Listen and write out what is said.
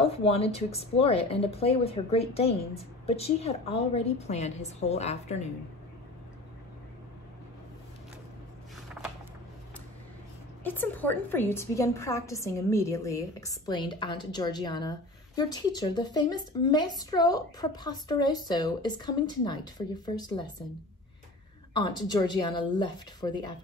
Wanted to explore it and to play with her Great Danes, but she had already planned his whole afternoon. It's important for you to begin practicing immediately, explained Aunt Georgiana. Your teacher, the famous Maestro Preposteroso, is coming tonight for your first lesson. Aunt Georgiana left for the afternoon.